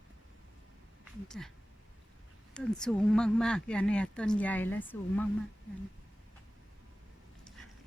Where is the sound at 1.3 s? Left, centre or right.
Centre.